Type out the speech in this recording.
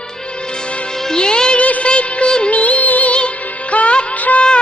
ஏழிசைக்கு நீ காற்றா.